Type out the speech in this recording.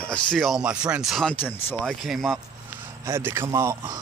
I see all my friends hunting, so I came up, had to come out.